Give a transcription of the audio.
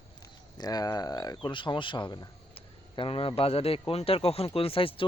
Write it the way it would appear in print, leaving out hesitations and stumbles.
কোনো সমস্যা হবে না। কেননা বাজারে কোনটার কখন কোন সাইজ।